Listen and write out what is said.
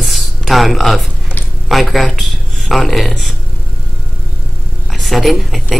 Time of Minecraft. Sun is setting, I think.